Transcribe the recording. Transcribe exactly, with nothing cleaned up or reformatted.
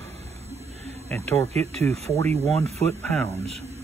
And torque it to forty-one foot-pounds.